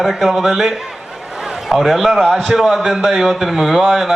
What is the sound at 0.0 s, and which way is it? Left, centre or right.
A man's voice, centre.